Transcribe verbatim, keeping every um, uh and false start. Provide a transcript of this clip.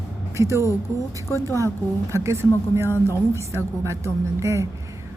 비도 오고 피곤도 하고 밖에서 먹으면 너무 비싸고 맛도 없는데.